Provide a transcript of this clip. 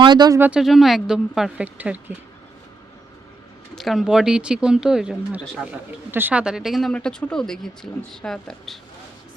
9-10 বাচ্চার জন্য একদম পারফেক্ট আর কি, কারণ বডি চিকন তো, ওই জন্য আর কি। এটা 7-8, এটা কিন্তু আমরা একটা ছোটও দেখিয়েছিলাম, 7-8।